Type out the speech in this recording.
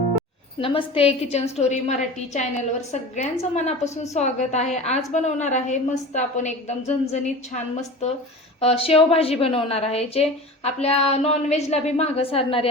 नमस्ते, kitchen story Marathi चॅनलवर सगळ्यांचं मनापासून स्वागत आहे. आज बनवणार आहे मस्त आपण एकदम झणझणीत छान मस्त शेवभाजी बनवणार आहे, जे आपल्या नॉनव्हेजला बी मागं सारणारी.